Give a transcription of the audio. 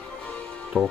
To.